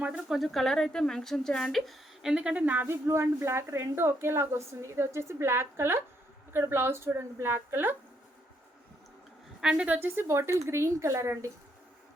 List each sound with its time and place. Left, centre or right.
0.3 s speech: centre
2.2 s a woman's voice: centre
2.8 s speech: right
9.6 s a woman's voice: centre
10.2 s speech: right